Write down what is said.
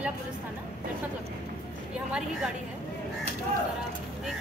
महिला पुलिस थाना जनपद लखनऊ, ये हमारी ही गाड़ी है। तो ज़रा।